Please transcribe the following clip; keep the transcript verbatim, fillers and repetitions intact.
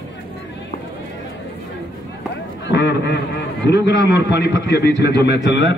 और गुरुग्राम और पानीपत के बीच में जो मैच चल रहा है।